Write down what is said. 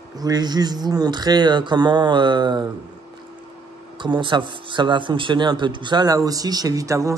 Je voulais juste vous montrer comment ça va fonctionner un peu tout ça. Là aussi, chez Vitavon,